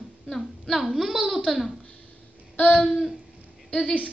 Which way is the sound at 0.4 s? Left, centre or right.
Centre.